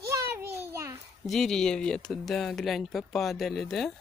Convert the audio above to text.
Деревья. Деревья тут, да, глянь, попадали, да?